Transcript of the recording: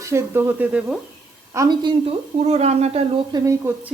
সেদ্ধ হতে দেব। আমি কিন্তু পুরো রান্নাটা লো ফ্লেমেই করছি।